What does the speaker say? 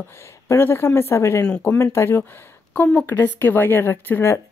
Pero déjame saber en un comentario cómo crees que vaya a reaccionar.